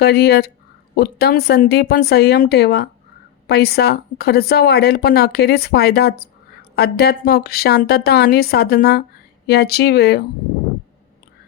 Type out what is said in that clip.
Career, उत्तम संधी, पण संयम ठेवा. पैसा, खर्च वाढेल पण अखेरीस फायदाच. अध्यात्मक, शांतता आणि साधना याची वेळ.